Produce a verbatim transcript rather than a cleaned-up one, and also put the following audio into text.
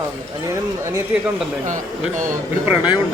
അനിയനും അനിയത്തിയൊക്കെ ഉണ്ടല്ലോ. ഒരു പ്രണയം.